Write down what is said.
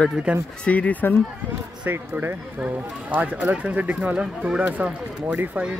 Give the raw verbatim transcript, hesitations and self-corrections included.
That we can see the sunset today. तो आज अलग सनसेट दिखने वाला है, थोड़ा सा मॉडिफाइड।